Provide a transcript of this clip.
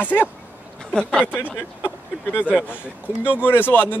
가세요. 그랬더니 그래서 공동구에서 왔는데.